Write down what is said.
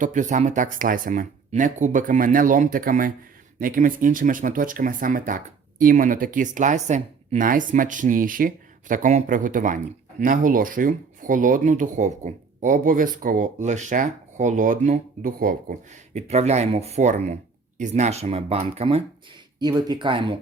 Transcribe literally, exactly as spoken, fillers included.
Топлю саме так слайсами. Не кубиками, не ломтиками, не якимись іншими шматочками, саме так. Іменно такі слайси найсмачніші в такому приготуванні. Наголошую, в холодну духовку. Обов'язково лише холодну духовку. Відправляємо форму із нашими банками і випікаємо.